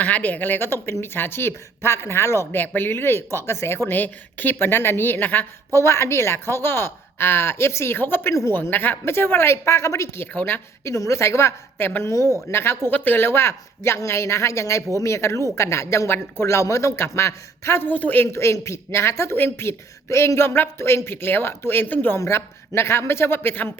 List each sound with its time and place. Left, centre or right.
0.0 s a woman's voice: left
2.6 s a woman's voice: left
5.7 s a woman's voice: left
10.3 s a woman's voice: left
10.9 s a woman's voice: left
17.8 s a woman's voice: left
18.3 s a woman's voice: left
22.2 s a woman's voice: left